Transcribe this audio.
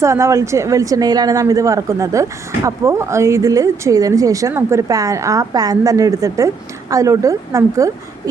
സാധാരണ വെളിച്ചെണ്ണയിലാണ് നാം ഇത് വറുക്കുന്നത്. അപ്പോൾ ഇതിൽ ചെയ്തതിന് ശേഷം നമുക്കൊരു ആ പാൻ തന്നെ എടുത്തിട്ട് അതിലോട്ട് നമുക്ക്.